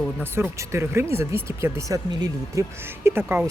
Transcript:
Одна 44 гривні за 250 мл. І така ось.